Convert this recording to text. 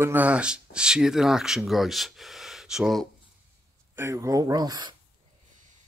And see it in action, guys. So there you go, Ralph.